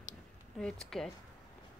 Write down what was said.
It's good.